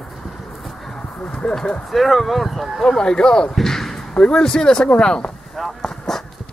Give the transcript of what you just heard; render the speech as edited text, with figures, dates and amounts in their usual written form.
Zero goals. Oh my God. We will see the second round. Yeah.